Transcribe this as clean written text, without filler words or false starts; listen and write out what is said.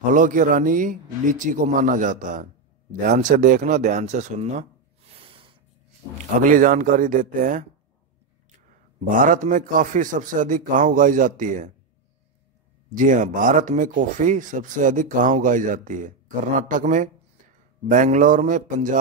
फलों की रानी लीची को माना जाता है। ध्यान से देखना, ध्यान से सुनना। अगली जानकारी देते हैं। भारत में कॉफ़ी सबसे अधिक कहाँ उगाई जाती है? जी हाँ, भारत में कॉफ़ी सबसे अधिक कहाँ उगाई जाती है? कर्नाटक में, बेंगलोर में, पंजाब।